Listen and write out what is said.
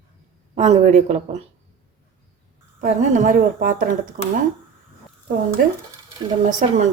வாங்க வீடியோக்குள்ளே போகலாம். பாருங்கள், இந்த மாதிரி ஒரு பாத்திரம் எடுத்துக்கோங்க. இப்போ வந்து இந்த மெஷர்மெண்ட்.